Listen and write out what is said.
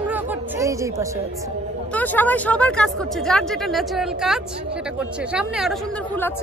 সংগ্রহ করছে। এই যে পাশে আছে। তো সবাই সবার কাজ করছে, যার যেটা ন্যাচারাল কাজ সেটা করছে। সামনে আরো সুন্দর ফুল আছে।